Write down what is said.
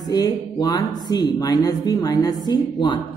A 1 C minus B minus C 1।